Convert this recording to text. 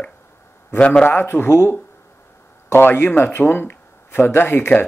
Və mrəətuhu qaimətun fədəhikət.